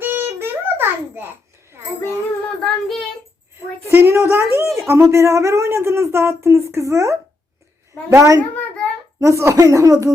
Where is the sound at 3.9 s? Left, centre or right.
Right.